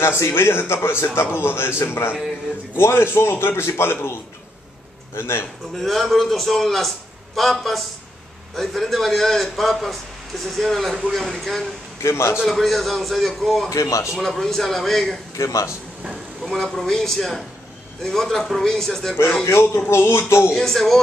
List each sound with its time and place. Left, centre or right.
0.2 s a man's voice: left
5.8 s a man's voice: centre
12.0 s a man's voice: left
12.4 s a man's voice: centre
13.7 s speech: left
14.1 s a man's voice: centre
15.3 s speech: left
16.4 s a man's voice: centre
19.4 s a man's voice: left
20.5 s a man's voice: centre